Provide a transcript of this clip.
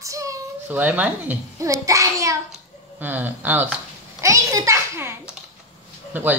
สวยไหมนี่ เหมือนตาเดียว อ้าว อันนี้คือทหาร นึกว่า